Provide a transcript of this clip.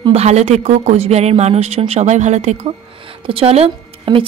ভালো থেকো, কোচবিহারের মানুষজন সবাই ভালো থেকো। তো চলো আমি।